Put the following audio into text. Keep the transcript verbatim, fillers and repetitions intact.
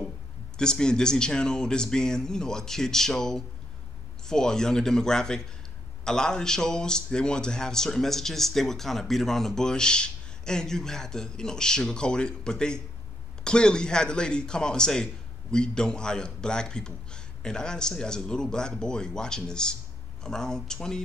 This being Disney Channel, this being, you know, a kid show for a younger demographic, a lot of the shows, they wanted to have certain messages, they would kind of beat around the bush, and you had to, you know, sugarcoat it. But they clearly had the lady come out and say, we don't hire black people. And I gotta say, as a little black boy watching this, around twenty.